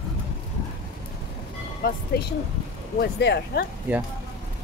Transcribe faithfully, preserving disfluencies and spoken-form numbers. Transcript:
Bus station was there, huh? Yeah.